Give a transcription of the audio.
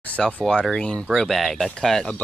Self-watering grow bag. I cut a